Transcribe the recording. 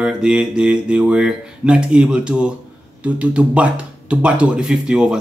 They were not able to bat out the 50 overs.